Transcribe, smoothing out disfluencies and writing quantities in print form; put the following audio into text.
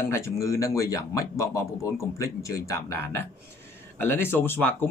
ថាជំងឺហ្នឹងវាយ៉ាងម៉េចបងប្អូនកុំភ្លេចអញ្ជើញតាមដានណា។ ឥឡូវនេះសូមស្វាគមន៍។